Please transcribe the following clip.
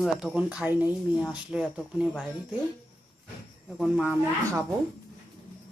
এতক্ষণ খাই নাই, মেয়ে আসলো এতক্ষণে বাইরেতে, এখন মা আমি খাবো।